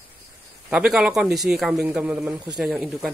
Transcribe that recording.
Tapi kalau kondisi kambing teman-teman khususnya yang indukan